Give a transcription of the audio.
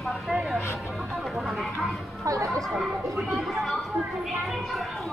朝のご飯、貝だけしかない。